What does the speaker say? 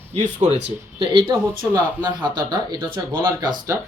Use করেছি। তো এটা হচ্ছে আপনার হাতাটা, এটা হচ্ছে গলার কাজটা।